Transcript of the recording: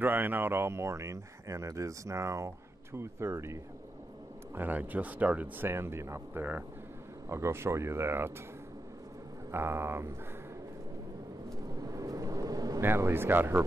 Drying out all morning, and it is now 2:30, and I just started sanding up there. I'll go show you that. Natalie's got her